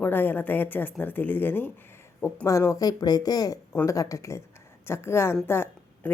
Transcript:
కూడా ఎలా తయారు చేస్తున్నారో తెలియదు కానీ ఉప్మా నూక ఇప్పుడైతే ఉండకట్టట్లేదు. చక్కగా అంతా.